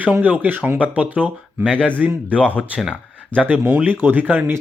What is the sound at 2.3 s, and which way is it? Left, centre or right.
Speech, right.